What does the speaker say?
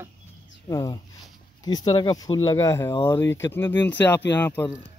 किस तरह का फूल लगा है और ये कितने दिन से आप यहाँ पर?